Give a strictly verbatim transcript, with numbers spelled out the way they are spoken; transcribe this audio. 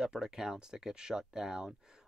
Separate accounts that get shut down.